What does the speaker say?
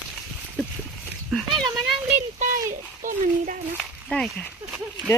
แม่เรามานั่งเล่นใต้ต้นอันนี้ได้นะ ได้ค่ะ